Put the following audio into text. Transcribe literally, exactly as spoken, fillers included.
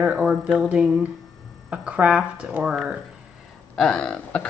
Or building a craft or uh, a